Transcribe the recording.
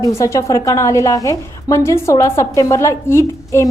दिवसाच्या फरकानं आलेला आहे. म्हणजे 16 सप्टेंबरला ईद ए.